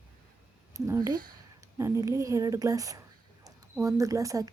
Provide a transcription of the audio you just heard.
ನೋಡಿ, ನಾನಿಲ್ಲಿ 2 glass, 1 glass ಅಕ್ಕಿ.